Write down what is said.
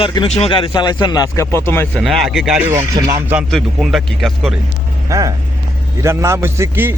আর কোনো সময় গাড়ি চালাইছেন না, আজকে প্রথম আইছেন। হ্যাঁ, আগে গাড়ির অংশের নাম জানতে হইব, কোনটা কি কাজ করে। হ্যাঁ, এটার নাম হচ্ছে কি?